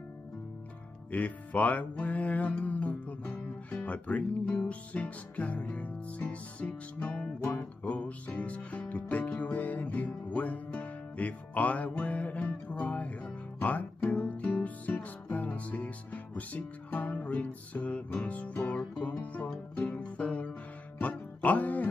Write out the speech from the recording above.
If I were a nobleman, I bring you six carriages, six snow white horses to take you anywhere. If I were empire, I build you six palaces with 600 servants for comforting fare. But I